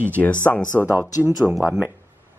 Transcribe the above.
节上色到精准完美。